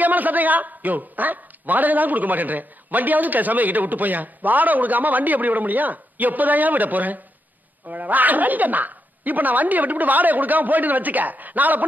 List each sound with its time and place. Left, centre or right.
0.0 s a man's voice: right